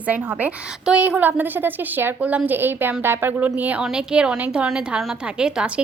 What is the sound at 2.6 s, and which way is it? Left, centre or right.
A woman's voice, right.